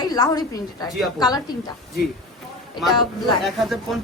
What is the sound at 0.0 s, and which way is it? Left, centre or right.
Speech, centre.